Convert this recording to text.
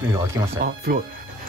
目が開きました。あ、すごい。